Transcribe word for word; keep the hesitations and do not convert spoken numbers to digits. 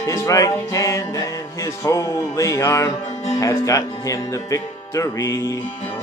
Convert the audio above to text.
His right hand and his holy arm hath gotten him the victory.